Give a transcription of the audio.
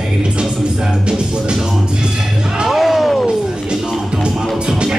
And toss them inside the bush for the lawn. Oh! Your lawn, don't Molotov.